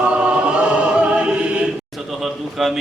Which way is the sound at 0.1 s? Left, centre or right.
Centre.